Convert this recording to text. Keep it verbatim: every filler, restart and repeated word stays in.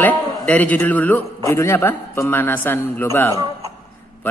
Dari judul dulu, judulnya apa? Pemanasan global.